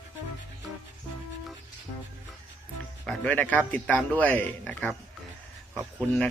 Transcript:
ฝากด้วยนะครับ ติดตามด้วยนะครับ ขอบคุณนะ